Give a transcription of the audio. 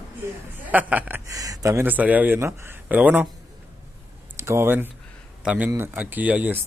También estaría bien, ¿no? Pero bueno, como ven, también aquí hay.